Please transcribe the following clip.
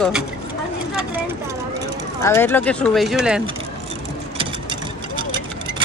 A 130 la A ver lo que sube, Julen.